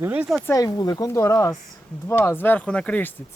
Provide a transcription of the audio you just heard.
Дивлюсь на цей вулик, ондо раз, два, зверху на кришці.